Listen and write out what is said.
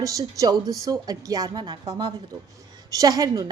વર્ષ 1411માં નાખવામાં આવ્યો હતો. શહેરનું